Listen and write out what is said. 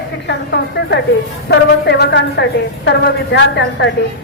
शिक्षण संस्थेसाठी, सर्व सेवकांसाठी, सर्व विद्यार्थ्यांसाठी.